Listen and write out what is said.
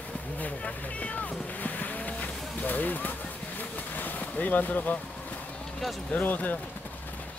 자, A 만들어봐. 내려오세요.